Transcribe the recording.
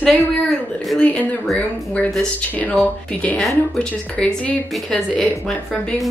Today we are literally in the room where this channel began, which is crazy because it went from being